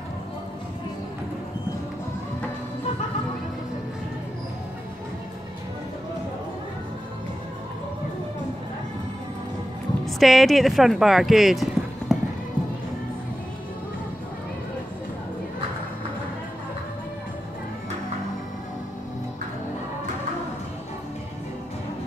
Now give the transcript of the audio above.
Steady at the front bar, good.